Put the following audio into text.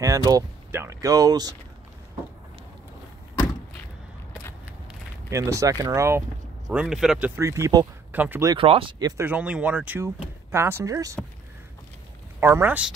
Handle, down it goes. In the second row, room to fit up to 3 people comfortably across if there's only 1 or 2 passengers. Armrest.